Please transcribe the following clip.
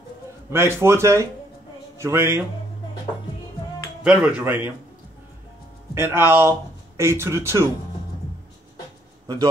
Max Forte, Geranium, Vetiver Geranium, and Al A2 to 2.